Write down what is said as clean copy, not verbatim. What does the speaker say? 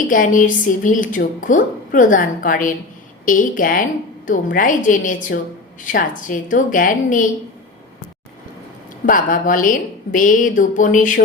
জ্ঞানের সিভিল চক্ষু প্রদান করেন। এই জ্ঞান তোমরাই জেনেছ, শাস্ত্রে তো জ্ঞান নেই। বাবা বলেন, বেদ উপনিষদ।